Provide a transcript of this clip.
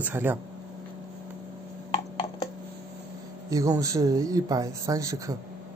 材料，一共是130克。